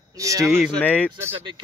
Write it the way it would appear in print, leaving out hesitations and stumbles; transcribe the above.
Steve Mapes.